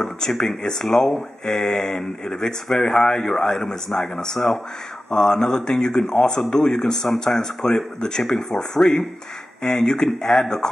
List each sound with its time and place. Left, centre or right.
0.0 s speech: centre
9.6 s speech: centre